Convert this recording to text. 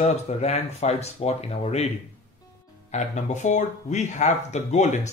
Deserves the rank 5 spot in our rating. At number 4, we have the Golden.